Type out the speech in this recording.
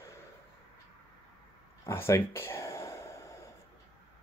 I think.